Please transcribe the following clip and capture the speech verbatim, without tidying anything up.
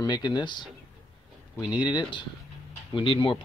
Making this. We needed it. We need more.